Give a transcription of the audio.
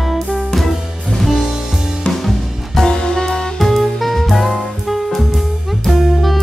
(no speech)